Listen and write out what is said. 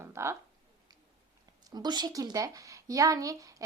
Bu şekilde yani.